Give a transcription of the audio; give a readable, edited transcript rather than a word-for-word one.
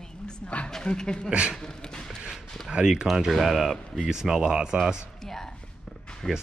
Wings, not like. How do you conjure that up? You can smell the hot sauce? Yeah. I guess.